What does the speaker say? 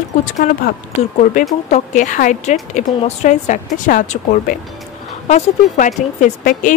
কুচকানো ভাব দূর করবে এবং ত্বককে হাইড্রেট এবং ময়শ্চারাইজ রাখতে সাহায্য করবে। অসফি whitening face pack এই।